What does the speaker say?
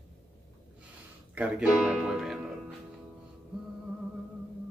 Gotta get in my boy band mode.